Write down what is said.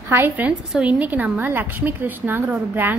Hi friends, so இன்றைக்கி நம்ம லக்ஷ்மி கிருஷ்ணாங்கிற ஒரு பிராண்ட்.